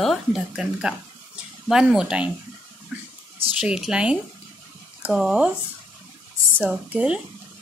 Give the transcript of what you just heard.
ढक्कन का। One more time, straight line, curve, circle,